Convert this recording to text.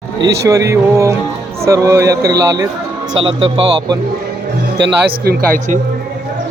ईश्वरी, ओम सर्व यात्रेला आलेत. चला तर पाहू आपण त्यांना आईस्क्रीम खायची.